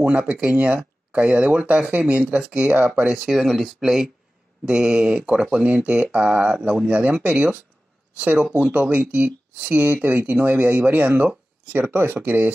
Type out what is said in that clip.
Una pequeña caída de voltaje, mientras que ha aparecido en el display de correspondiente a la unidad de amperios 0.27, 29 ahí variando, ¿cierto? Eso quiere